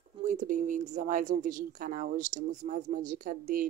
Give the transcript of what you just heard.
Muito bem-vindos a mais um vídeo no canal. Hoje temos mais uma dica dele.